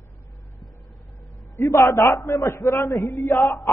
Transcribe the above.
इबादत में मशवरा नहीं लिया।